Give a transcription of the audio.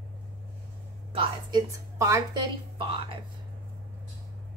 Guys, it's 5:35.